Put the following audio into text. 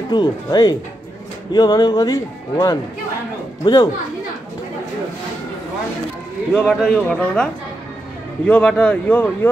2 है। यो भनेको कति? 1। बुझ्यौ? योबाट यो घटाउँदा, योबाट यो।